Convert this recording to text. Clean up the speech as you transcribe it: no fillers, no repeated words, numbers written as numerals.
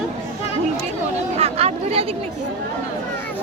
আটঘরিয়া দিক নাকি?